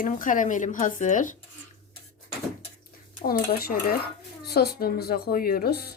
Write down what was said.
Benim karamelim hazır. Onu da şöyle sosluğumuza koyuyoruz.